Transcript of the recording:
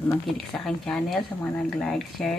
Tumangkilik sa aking channel, sa mga nag-like, share,